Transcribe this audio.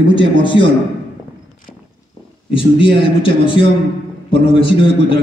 Mucha emoción. Es un día de mucha emoción por los vecinos de Cutral.